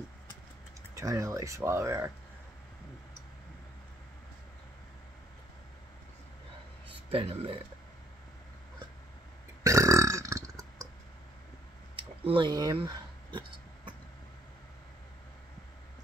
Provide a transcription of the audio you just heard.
Trying to like swallow here. It's been a minute. Lame.